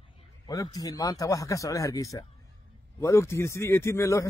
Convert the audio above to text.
Waad ogtihiin maanta waxa ka socda Hargeysa. Waad ogtihiin sidii 18 May loo.